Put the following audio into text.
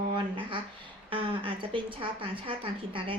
นะคะ อาจจะเป็นชาวต่างชาติต่างถิ่นต่างแดน